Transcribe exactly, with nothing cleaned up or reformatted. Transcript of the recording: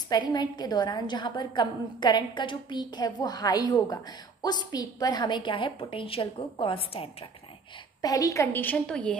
Experiment के दौरान जहाँ पर कम करंट का जो पीक है वो हाई होगा, उस पीक पर हमें क्या है, पोटेंशियल को कांस्टेंट रखना है। पहली कंडीशन तो ये।